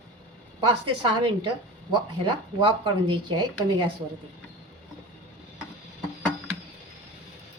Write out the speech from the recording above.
5 ते 6 मिनटं ह्याला वाफ काढून द्यायची आहे कमी गॅसवरती.